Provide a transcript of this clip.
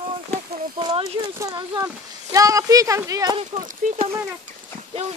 On tek ne položio i sad ne znam. Ja ga pitam, ja rekao, pita mene, jel